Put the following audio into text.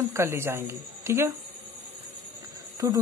कर ली जाएंगी, ठीक है।